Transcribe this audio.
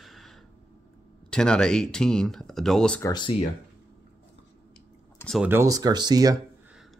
10 out of 18, Adolis Garcia. So Adolis Garcia.